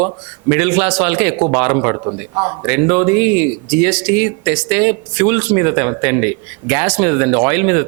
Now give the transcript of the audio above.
Middle class వాళ్ళకే ఎక్కువ భారం పడుతుంది. రెండోది, జిఎస్టీ తెస్తే ఫ్యూల్స్ మీద తెండి, గ్యాస్ మీద తెండి, ఆయిల్ మీద.